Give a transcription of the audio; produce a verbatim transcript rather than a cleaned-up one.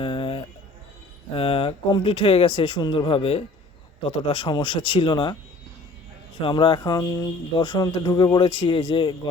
Complete হয়ে গেছে সুন্দরভাবে, ততটা সমস্যা ছিল না। সো আমরা এখন দর্শনাতে ঢুকে পড়েছি। এই যে।